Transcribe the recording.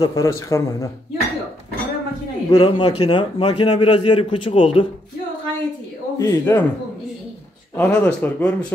Para çıkarmayın ha. Yok yok. Bura makine yeri. Bura makine. Makine biraz yeri küçük oldu. Yok, gayet iyi. Olmuş, İyi değil mi? Bulmuş. İyi iyi. Arkadaşlar görmüş.